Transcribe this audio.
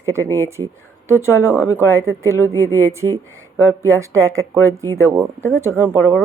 কেটে নিয়েছি। তো চলো আমি কড়াইতে তেলও দিয়ে দিয়েছি। এবার পেঁয়াজটা এক এক করে দিয়ে দেবো। দেখেছো এখন বড় বড়।